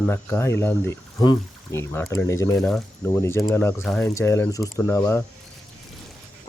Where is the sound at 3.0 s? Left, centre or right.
Centre.